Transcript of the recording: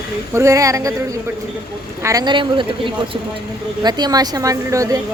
முருகரே அரங்க திருவடிகள் போற்றி. அரங்கரே முருகர் திருவடிகள் போற்றி போற்றி. வத்திய மாசமாண்டோது.